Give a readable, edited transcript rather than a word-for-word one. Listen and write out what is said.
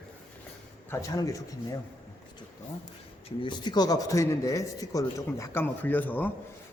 같이 하는 게 좋겠네요. 뒤쪽도 지금 이 스티커가 붙어 있는데 스티커도 조금 약간만 불려서.